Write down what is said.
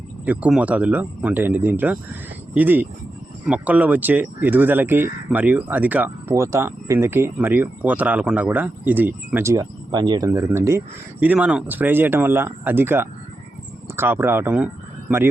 ఎక్కువ మోతాదుల్లో ఉంటాయండి దీంట్లో. ఇది మొక్కల్లో వచ్చే ఎదుగుదలకి మరియు అధిక పూత పిందెకి మరియు పూత రాలకుండా కూడా ఇది మంచిగా పనిచేయడం జరుగుతుందండి. ఇది మనం స్ప్రే చేయటం వల్ల అధిక కాపు రావటము మరియు.